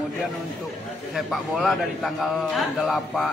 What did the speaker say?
Kemudian untuk sepak bola dari tanggal 8.